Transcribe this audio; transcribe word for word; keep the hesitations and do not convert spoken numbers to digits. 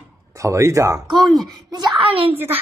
抄了一张。告诉你，那些二年级的。